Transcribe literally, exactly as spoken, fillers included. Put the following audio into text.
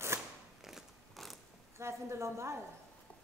Gräfin de Lamballe.